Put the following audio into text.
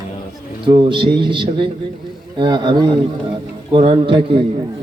তো সেই হিসাবে আমি কোরআনটাকে।